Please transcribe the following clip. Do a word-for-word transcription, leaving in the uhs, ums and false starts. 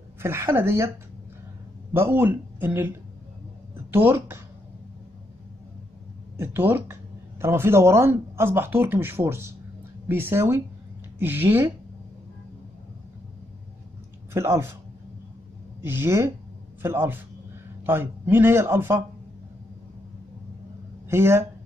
في الحالة ديت بقول ان ال torque ال torque طالما في دوران أصبح torque مش force، بيساوي J في ال alpha، J في الالفا. طيب، مين هي الالفا؟ هي.